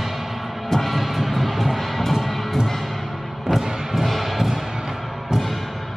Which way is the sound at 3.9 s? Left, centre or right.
Centre.